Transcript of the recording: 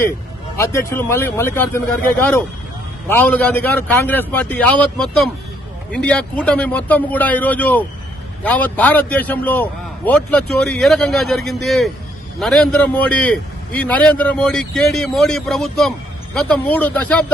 అధ్యక్షులు మల్లికార్జున ఖర్గే గారు, రాహుల్ గాంధీ గారు, కాంగ్రెస్ పార్టీ యావత్ మొత్తం ఇండియా కూటమి మొత్తం కూడా ఈరోజు యావత్ భారతదేశంలో ఓట్ల చోరీ ఏ రకంగా జరిగింది, నరేంద్ర మోడీ, ఈ నరేంద్ర మోడీ కేడీ మోడీ ప్రభుత్వం గత 3 దశాబ్దాలు.